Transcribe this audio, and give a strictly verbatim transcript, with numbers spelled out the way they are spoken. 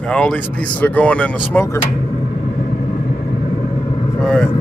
Now all these pieces are going in the smoker. All right.